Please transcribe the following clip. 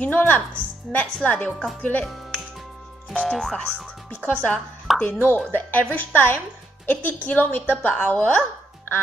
You know lah, maths lah, they will calculate. You still fast because they know the average time 80 km per hour.